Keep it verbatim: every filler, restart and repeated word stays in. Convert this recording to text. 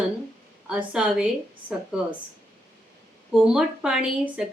असावे सकस. कोमट पाणी.